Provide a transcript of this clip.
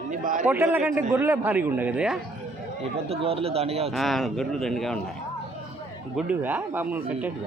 పొట్టేళ్ళ కంటే గొర్రెలే భారీగా ఉన్నాయి కదా. ఈ పొద్దు గొర్రెలు దండిగా. గొర్రెలు దండిగా ఉన్నాయి. గుడ్డువా మామూలు కట్టేటివా?